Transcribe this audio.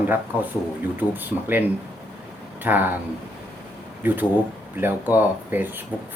รับเข้าสู่ YouTube สมัครเล่น ทาง YouTube แล้วก็ Facebook.